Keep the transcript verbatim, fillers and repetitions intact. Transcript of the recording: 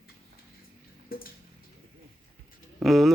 മൂന്ന്.